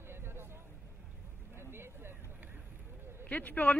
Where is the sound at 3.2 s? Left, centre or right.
Left.